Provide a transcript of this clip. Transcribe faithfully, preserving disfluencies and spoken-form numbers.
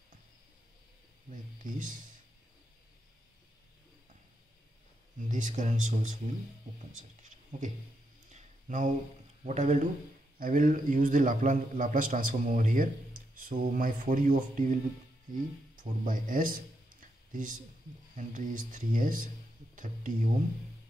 Like this. This current source will open circuit. Okay, now what I will do, I will use the Laplace, Laplace transform over here. So my four u of t will be four by s, this Henry is three S, thirty ohm.